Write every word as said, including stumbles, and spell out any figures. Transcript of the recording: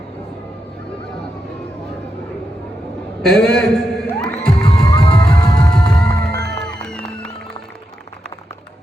Evet.